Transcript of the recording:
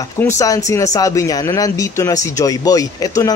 kung saan sinasabi niya na nandito na si Joy Boy. Ito na.